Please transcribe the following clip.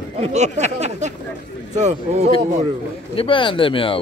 Co? O kurwa. Nie będę miał.